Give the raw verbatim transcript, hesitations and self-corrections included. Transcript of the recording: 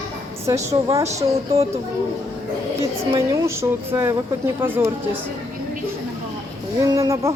Це що ваше отот kids меню, що це ви хоч не позорьтесь. Він більше набагато. Він не набагато.